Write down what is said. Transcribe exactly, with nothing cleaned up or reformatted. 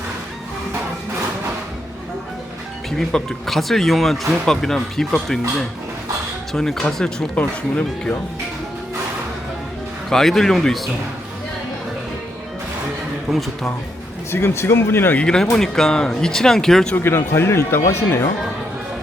비빔밥도 갓을 이용한 주먹밥이랑 비빔밥도 있는데 저희는 갓을 주먹밥을 주문해 볼게요. 그 아이들용도 있어. 너무 좋다. 지금 직원분이랑 얘기를 해보니까 이치란 계열 쪽이랑 관련이 있다고 하시네요.